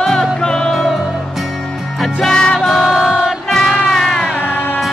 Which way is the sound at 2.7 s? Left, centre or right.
Centre.